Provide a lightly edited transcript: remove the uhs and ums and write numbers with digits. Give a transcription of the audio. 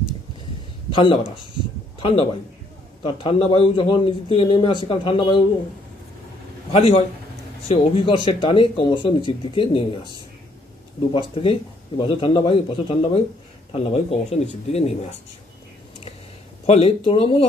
ঠান্ডা বাতাস, ঠান্ডা বায়ু, তার ঠান্ডা বায়ু যখন নিচের দিকে নেমে আসে, কারণ ঠান্ডা বায়ু ভারী হয়, সে অভিকর্ষের টানে ক্রমশ নিচের দিকে নেমে আসে। দুপাশ থেকে এপাশে ঠান্ডা বায়ু, এপাশে ঠান্ডা বায়ু, ঠান্ডা বায়ু ক্রমশ নিচের দিকে নেমে আসছে। ফলে তৃণমূল।